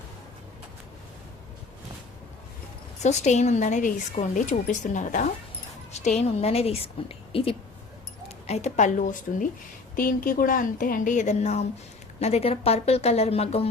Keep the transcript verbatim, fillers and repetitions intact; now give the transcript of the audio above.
So strain ఉందనే తీసుకోండి, చూపిస్తున్నా కదా, స్టెయిన్ ఉందనే తీసుకోండి. ఇది అయితే పళ్ళు వస్తుంది. దీనికి కూడా అంతే అండి. ఏదన్నా నా దగ్గర పర్పుల్ కలర్ మగ్గం.